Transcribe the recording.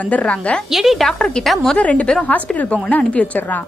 வந்துடுறாங்க. Eddy doctor கிட்ட முதல் ரெண்டு பேரும் ஹாஸ்பிட்டல் போங்கன்னு அனுப்பி வச்சிடறான்.